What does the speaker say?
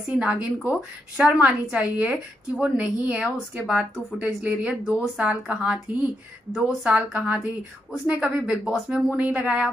ऐसी नागिन को शर्म आनी चाहिए कि वो नहीं है, उसके बाद तू फुटेज ले रही है। 2 साल कहाँ थी, 2 साल कहाँ थी? उसने कभी बिग बॉस में मुंह नहीं लगाया।